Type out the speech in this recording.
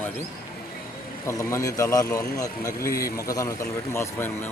అది కొంతమంది దళారుల వల్ల నాకు నకిలీ మొక్కజొన్న విత్తనాలు పెట్టి మోసపోయాము మేము.